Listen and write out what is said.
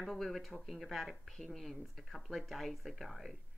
We were talking about opinions a couple of days ago.